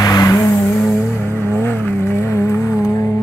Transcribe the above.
(no speech)